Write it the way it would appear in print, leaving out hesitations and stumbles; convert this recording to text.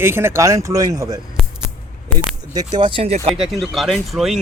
এইখানে current flowing হবে। এই দেখতে পাচ্ছেন যে এটা কিন্তু কারেন্ট ফ্লোয়িং।